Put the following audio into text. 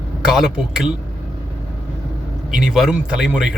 காலப்போக்கில் இனி வரும் தலைமுறைகள்.